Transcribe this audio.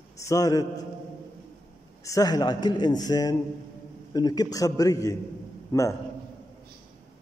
صارت سهل على كل إنسان إنه يكب خبرية ما.